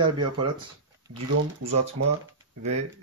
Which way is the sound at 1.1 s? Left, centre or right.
Right.